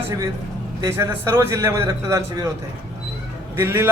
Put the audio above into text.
शिबिर देशाच्या सर्व जिल्ह्यामध्ये रक्तदान शिबिर होत आहे. दिल्लीला.